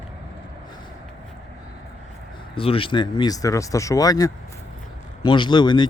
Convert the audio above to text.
Зручне місце розташування. Можливо, не